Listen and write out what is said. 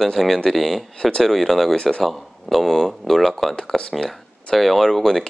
장면들이 실제로 일어나고 있어서 너무 놀랍고 안타깝습니다. 제가 영화를 보고 느낀